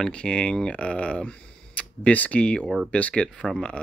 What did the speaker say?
King, Bisky or Biscuit from